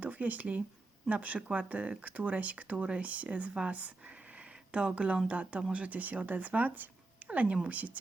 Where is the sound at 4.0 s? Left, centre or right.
Right.